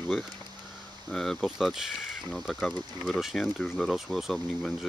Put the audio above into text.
Postać no, taka wyrośnięty, już dorosły osobnik będzie.